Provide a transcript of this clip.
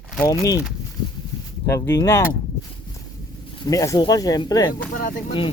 Homie. Sardina. May asukal syempre. Ko pa natin.